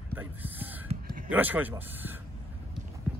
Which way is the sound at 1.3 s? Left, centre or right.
Centre.